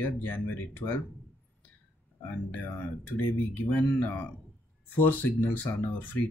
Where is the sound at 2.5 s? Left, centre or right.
Left.